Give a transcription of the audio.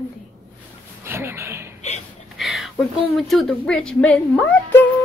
We're going to the Richmond Market.